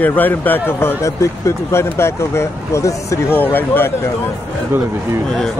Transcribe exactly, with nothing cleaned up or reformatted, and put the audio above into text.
Yeah, right in back of uh, that big, big, right in back of it. Well, this is City Hall, right in back down there. The buildings are huge. Yeah.